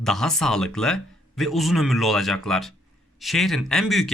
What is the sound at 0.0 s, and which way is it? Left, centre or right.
Speech, centre.